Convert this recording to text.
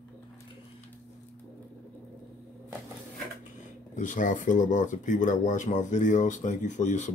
This is how I feel about the people that watch my videos. Thank you for your support.